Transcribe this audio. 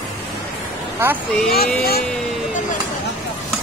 Asik.